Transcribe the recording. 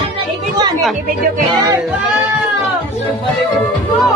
I-video kay, i-video kay. Wow!